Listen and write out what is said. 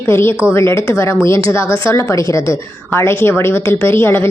பெரிய கோவில் எடுத்து வர முயன்றதாக சொல்லப்படுகிறது. அழகிய வடிவத்தில் பெரிய அளவில்.